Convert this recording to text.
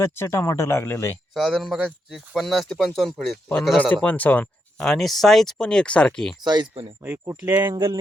गच्च टमाटर लागलेलं आहे. साधारण बघा एक 50 ते 55 फळे आहेत एका 50 ते झाडाला. 55 आणि साईज पण एकसारखी. साईज पण आहे. म्हणजे कुठल्या अँगल.